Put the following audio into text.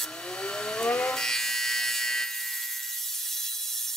(no speech)